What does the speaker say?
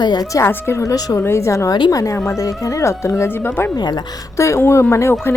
যাচ্ছি। আজকের হলো 16ই জানুয়ারি, মানে আমাদের এখানে রতনগাজী বাবার মেলা। তো মানে ওখানে।